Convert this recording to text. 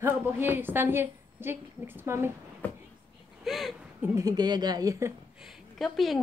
How about here? Stand here. Jake, next to mommy. Gaya-gaya. Kapi.